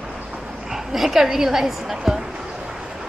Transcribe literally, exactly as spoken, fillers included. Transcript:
Naka-realize na ko.